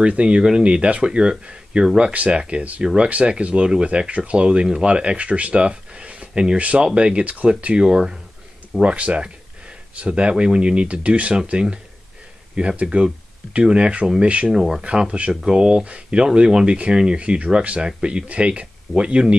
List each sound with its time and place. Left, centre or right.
0.0 s speech: right
8.8 s speech: right
14.5 s speech: centre
14.8 s speech: centre